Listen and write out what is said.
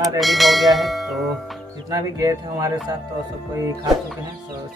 Ready हो गया है, तो जितना भी गए थे हमारे साथ तो सब कोई खा चुके हैं। तो।